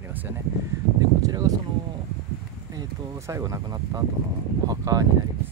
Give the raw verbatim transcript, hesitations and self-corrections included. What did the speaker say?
りますよね。で、こちらがその、えーと、最後亡くなった後のお墓になります。